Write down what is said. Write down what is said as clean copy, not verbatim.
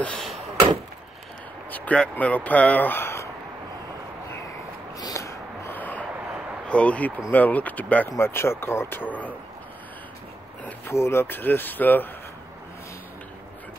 Scrap metal pile. Whole heap of metal. Look at the back of my truck all tore up. I pulled up to this stuff for